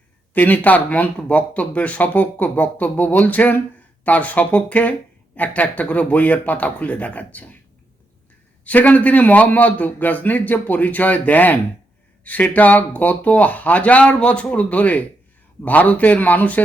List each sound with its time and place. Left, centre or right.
0.3 s speech: left
8.6 s speech: left